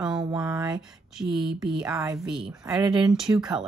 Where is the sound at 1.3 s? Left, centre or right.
Centre.